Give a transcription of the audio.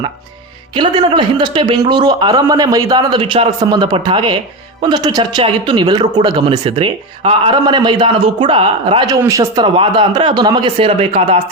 ಕೆಲ ದಿನಗಳ ಹಿಂದಷ್ಟೇ ಬೆಂಗಳೂರು ಅರಮನೆ ಮೈದಾನದ ವಿಚಾರಕ್ಕೆ ಸಂಬಂಧಪಟ್ಟ ಹಾಗೆ ಒಂದಷ್ಟು ಚರ್ಚೆ ಆಗಿತ್ತು, ನೀವೆಲ್ಲರೂ ಕೂಡ ಗಮನಿಸಿದ್ರಿ. ಆ ಅರಮನೆ ಮೈದಾನವೂ ಕೂಡ ರಾಜವಂಶಸ್ಥರ ವಾದ ಅಂದ್ರೆ ಅದು ನಮಗೆ ಸೇರಬೇಕಾದ ಆಸ್ತಿ.